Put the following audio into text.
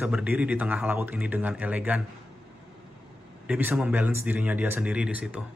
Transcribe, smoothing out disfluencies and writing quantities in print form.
Berdiri di tengah laut ini dengan elegan. Dia bisa membalance dirinya dia sendiri di situ.